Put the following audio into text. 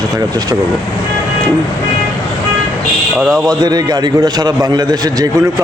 থাকার চেষ্টা করবো। আর আমাদের এই গাড়ি ঘোড়া সারা বাংলাদেশের যে কোনো।